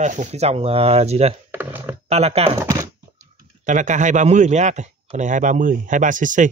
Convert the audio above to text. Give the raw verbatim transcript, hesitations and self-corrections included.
Thuộc cái dòng uh, gì đây? Tanaka. Tanaka hai ba mươi mới ác này. Con này hai ba mươi, hai mươi ba xê xê.